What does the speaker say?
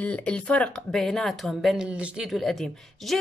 الفرق بيناتهم بين الجديد والقديم.